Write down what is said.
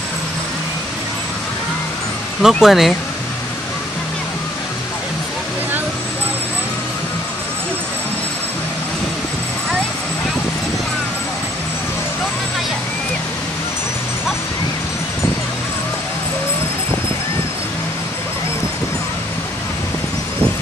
Look, Winnie.